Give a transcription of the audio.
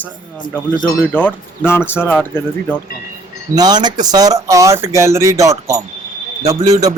www.nanaksarartgallery.com। nanaksarartgallery.com, www।